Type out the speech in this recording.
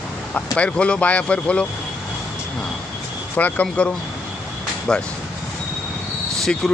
पैर खोलो, बाया पैर खोलो, हाँ, थोड़ा कम करो, बस। सिक्योरिटी।